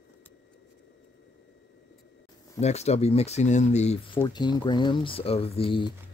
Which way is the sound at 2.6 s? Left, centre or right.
Left.